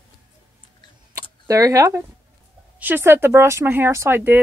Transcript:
There you have it. She said to brush my hair, so I did.